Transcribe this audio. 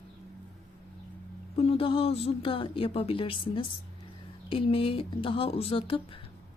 Bunu daha uzun da yapabilirsiniz. İlmeği daha uzatıp.